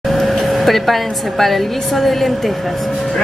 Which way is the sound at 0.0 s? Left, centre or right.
Centre.